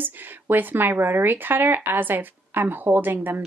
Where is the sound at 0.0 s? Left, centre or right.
Right.